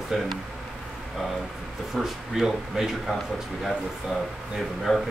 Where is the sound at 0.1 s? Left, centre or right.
Centre.